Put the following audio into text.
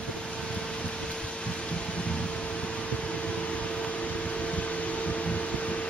(no speech)